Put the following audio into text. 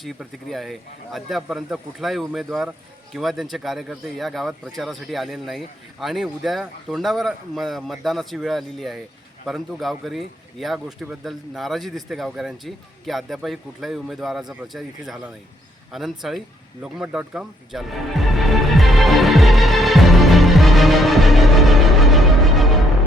ही प्रतिक्रिया आहे. अद्यापपर्यंत कुठलाही उमेदवार किंवा त्यांचे कार्यकर्ते या गावात प्रचारासाठी आलेले नाही आणि उद्या तोंडावर मतदानाची वेळ आलेली आहे, परंतु गावकरी या गोष्टीबद्दल नाराजी दिसते गावकऱ्यांची की अद्यापही कुठल्याही उमेदवाराचा प्रचार इथे झाला नाही. अनंत साळी, लोकमत.com, जालना.